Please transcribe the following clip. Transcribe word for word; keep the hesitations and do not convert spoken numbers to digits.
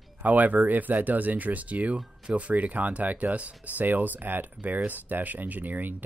However, if that does interest you, feel free to contact us, sales at veris dash engineering.